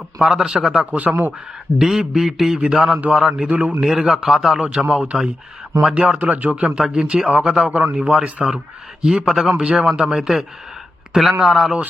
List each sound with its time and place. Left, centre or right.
0.2 s a man's voice: centre
0.9 s speech: right
1.8 s a man's voice: centre
3.5 s speech: centre
3.8 s a man's voice: centre
5.9 s a man's voice: right; by 11.7 s centre